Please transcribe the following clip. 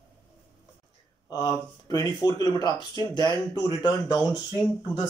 24 kilometer upstream, then to return downstream to the